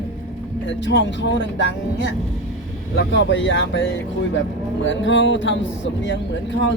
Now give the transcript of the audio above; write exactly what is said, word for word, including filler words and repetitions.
เห็นช่องเขาดังๆเงี้ย แล้วก็พยายามไปคุยแบบเหมือนเขาทำสำเนียงเหมือนเขา。